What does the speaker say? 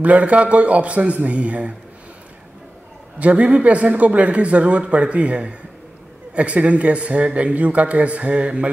Blood का कोई options नहीं है। जब भी पेशेंट को ब्लड की ज़रूरत पड़ती है, एक्सीडेंट केस है, डेंगू का केस है,